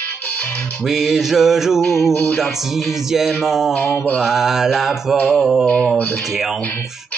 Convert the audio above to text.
Oui, je joue dans le sixième ombre à la porte de tes hanches.